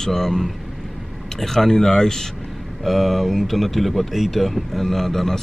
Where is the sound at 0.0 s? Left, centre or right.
Centre.